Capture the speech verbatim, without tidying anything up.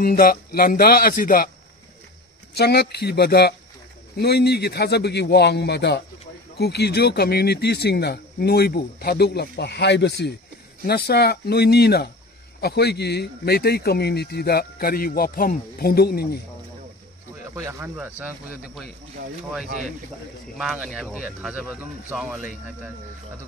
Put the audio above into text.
ꯂꯥꯟꯗꯥ ꯑꯁꯤꯗ ꯆꯪꯉꯛꯈꯤꯕꯗ ꯅꯣꯏꯅꯤꯒꯤ ꯊꯥꯖꯕꯒꯤ ꯋꯥꯡꯃꯗ ꯀꯨꯀꯤꯖꯣ ꯀꯝꯃ꯭ꯌꯨꯅꯤꯇꯤꯁꯤꯡꯅ ꯅꯣꯏꯕꯨ ꯊꯥꯗꯣꯛꯂꯛꯄ ꯍꯥꯏꯕꯁꯤ ꯅꯁꯥ ꯅꯣꯏꯅꯤꯅ ꯑꯩꯈꯣꯏꯒꯤ ꯃꯩꯇꯩ ꯀꯝꯃ꯭ꯌꯨꯅꯤꯇꯤꯗ ꯀꯔꯤ ꯋꯥꯐꯝ ꯐꯣꯡꯗꯣꯛꯅꯤꯡꯉꯤ? ꯑꯩꯈꯣꯏ ꯑꯍꯥꯟꯕ ꯆꯪꯉꯛꯄꯗꯗꯤ ꯑꯩꯈꯣꯏ ꯊꯋꯥꯏꯁꯦ ꯃꯥꯡꯉꯅꯤ ꯍꯥꯏꯕꯒꯤ ꯊꯥꯖꯕ ꯑꯗꯨꯝ ꯆꯥꯎꯅ ꯂꯩ ꯍꯥꯏꯇꯥꯔꯦ꯫ ꯑꯗꯨ꯫